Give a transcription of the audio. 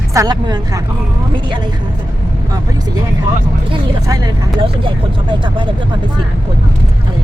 ศาลหลักเมืองค่ะ อ๋อไม่ดีอะไรคะ เพราะอยู่สี่แยกค่ะ แค่นี้เหรอ ใช่เลยค่ะ แล้วส่วนใหญ่คนเขาไปกราบไหว้กันเพื่อความเป็นสิริมงคลอะไร